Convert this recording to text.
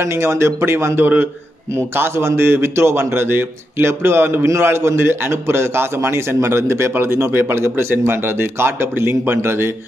நீங்கள் வந்து எப்படி வந்து ஒரு காசு வந்து வித்ட்ரா பண்ணுறது, இல்லை எப்படி வந்து இன்னொரு ஆளுக்கு வந்து அனுப்புறது, காசை மணி சென்ட் பண்ணுறது, இந்த பேபாலுக்கு இன்னொரு பேபாலுக்கு எப்படி சென்ட் பண்ணுறது, கார்டு எப்படி லிங்க் பண்ணுறது,